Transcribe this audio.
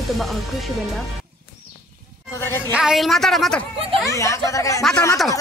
ತಮ್ಮ ಆಕ್ರೋಶವನ್ನ ಇಲ್ಲಿ ಮಾತಾಡ ಮಾತಾಡ ಮಾತಾಡ ಮಾತಾಡ.